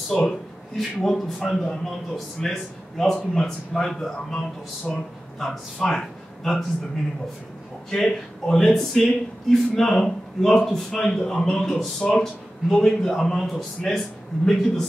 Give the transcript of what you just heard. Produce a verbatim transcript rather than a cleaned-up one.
Salt, if you want to find the amount of S L E S, you have to multiply the amount of salt times five. That is the meaning of it, okay? Or let's say if now you have to find the amount of salt, knowing the amount of S L E S, you make it the